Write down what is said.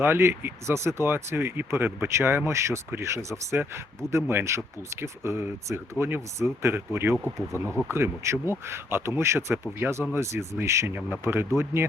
Далі за ситуацією і передбачаємо, що, скоріше за все, буде менше пусків цих дронів з території окупованого Криму. Чому? А тому, що це пов'язано зі знищенням напередодні.